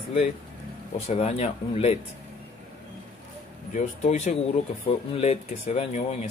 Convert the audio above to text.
LED o se daña un LED. Yo estoy seguro que fue un LED que se dañó en